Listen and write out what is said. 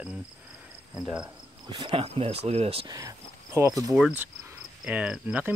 And we found this. Look at this. Pull off the boards, and nothing.